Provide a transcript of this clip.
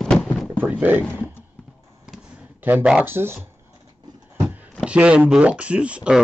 They're pretty big. 10 boxes. 10 boxes.